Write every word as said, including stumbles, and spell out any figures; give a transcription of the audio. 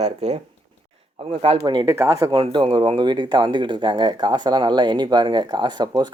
இருக்குது. அவங்க கால் பண்ணிவிட்டு காசை கொண்டுட்டு உங்கள் உங்கள் வீட்டுக்கு தான் வந்துக்கிட்டு இருக்காங்க, காசெல்லாம் நல்லா எண்ணி பாருங்கள், காசு சப்போஸ்.